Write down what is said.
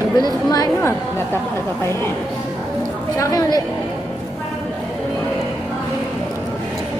Ang bilis kumain mo. Natapos na kayo. Sa akin ulit.